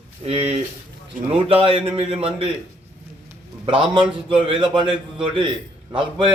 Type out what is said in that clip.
ఈ 108 మంది బ్రాహ్మణ్స్తో వేద పండితులతోటి 40.